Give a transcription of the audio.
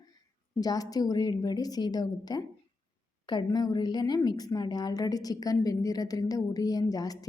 ಜಾಸ್ತಿ ಉರಿ ಇಡಬೇಡಿ, ಸೀದೋಗುತ್ತೆ. ಕಡಿಮೆ ಉರಿಲೇ ಮಿಕ್ಸ್ ಮಾಡಿ. ಆಲ್ರೆಡಿ ಚಿಕನ್ ಬೆಂದಿರೋದ್ರಿಂದ ಉರಿ ಏನು ಜಾಸ್ತಿ.